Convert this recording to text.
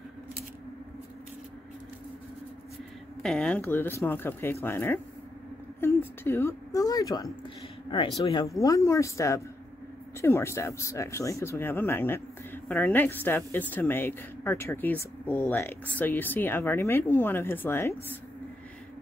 And glue the small cupcake liner into the large one. All right, so we have one more step, two more steps actually, because we have a magnet. But our next step is to make our turkey's legs. So you see I've already made one of his legs.